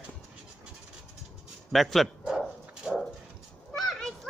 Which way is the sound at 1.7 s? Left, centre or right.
Centre.